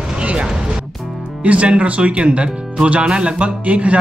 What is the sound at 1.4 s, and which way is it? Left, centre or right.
Speech, right.